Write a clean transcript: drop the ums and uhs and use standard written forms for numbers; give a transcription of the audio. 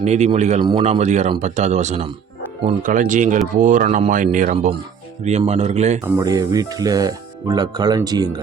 நீதிமொழிகள் 3ஆம் அதிகாரம் 10வது வசனம். உன் களஞ்சியங்கள் பூரணமாய் நிரம்பும். பிரியமானவர்களே, நம்முடைய வீட்டில் உள்ள களஞ்சியங்கள்.